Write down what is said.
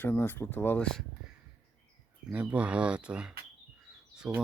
Ще експлуатувалось небагато.